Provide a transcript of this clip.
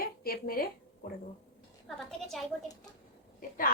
Tape মেরে করে দেবো। বাবার থেকে চাইবো টেপটা। টেপটা।